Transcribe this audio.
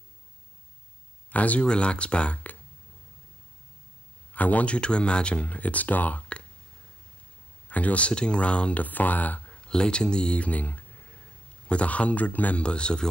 As you relax back, I want you to imagine it's dark and you're sitting round a fire late in the evening with 100 members of your